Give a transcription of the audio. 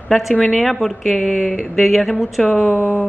La chimenea porque de días de mucho